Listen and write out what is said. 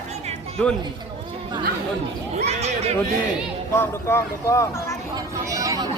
ดุน ดุน ดุนนี่ กล้องดูกล้องดูกล้อง